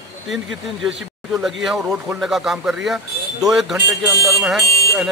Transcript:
3 की 3 जेसीबी जो लगी है वो रोड खोलने का काम कर रही है। 2-1 घंटे के अंदर में है।